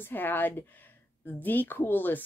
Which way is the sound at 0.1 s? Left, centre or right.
Left.